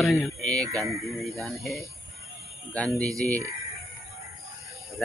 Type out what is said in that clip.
ये गांधी मैदान है। गांधी जी।